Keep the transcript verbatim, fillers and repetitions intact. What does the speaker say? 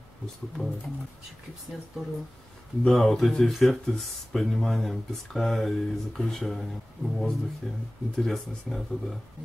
выступает. Вообще клип снят здорово. Да, вот эти эффекты с подниманием песка и закручиванием в воздухе. Интересно снято, да.